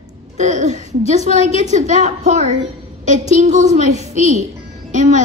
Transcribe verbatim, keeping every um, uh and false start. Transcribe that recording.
The, just when I get to that part, it tingles my feet and my